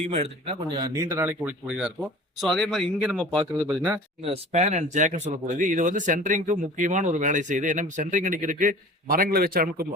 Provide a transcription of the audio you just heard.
அதிகமாக எடுத்துக்கிட்டா கொஞ்சம் நீண்ட நாளைக்கு உழைக்கக்கூடியதாக இருக்கும். ஸோ அதே மாதிரி இங்கே நம்ம பார்க்குறது பார்த்தீங்கன்னா இந்த ஸ்பேன் அண்ட் ஜாக்னு சொல்லக்கூடியது. இது வந்து சென்டரிங்க்கு முக்கியமான ஒரு வேலை செய்யுது. ஏன்னா சென்டரிங் அடிக்கிறதுக்கு மரங்களை வச்சு அமுக்க.